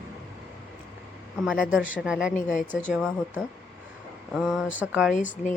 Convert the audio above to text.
आम्हाला दर्शनाला निघायचं जेव्हा होतं, सकाळीच.